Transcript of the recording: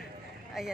Ayan.